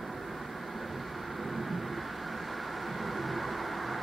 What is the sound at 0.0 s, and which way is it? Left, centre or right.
Vehicle, centre.